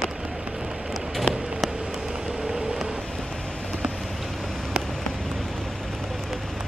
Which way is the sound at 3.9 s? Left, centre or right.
Centre.